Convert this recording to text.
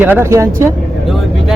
টাকাটা কি আনছে?